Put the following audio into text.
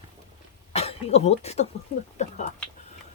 이거 못 뜯어 먹는다.